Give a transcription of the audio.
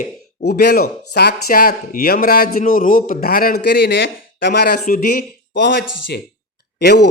ઊભેલો સાક્ષાત યમરાજનું રૂપ ધારણ કરીને તમારા સુધી પહોંચશે. એવું.